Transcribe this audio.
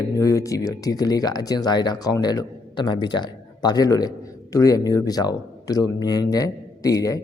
မျိုးရိုးကြည့်ပြီးတော့ဒီကလေးကအကျင့်စာရိတ္တကောင်းတယ်လို့သတ်မှတ်ပေးကြတယ်။ဘာဖြစ်လို့လဲ။သူတို့ရဲ့မျိုးရိုးဗီဇကိုသူတို့မြင်တယ်သိတယ်။